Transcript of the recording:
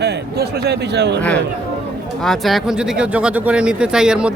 হ্যাঁ, 10 পয়সা বেশি হবে। হ্যাঁ, আচ্ছা, এখন যদি কেউ যোগাযোগ করে নিতে চাই এর মধ্যে।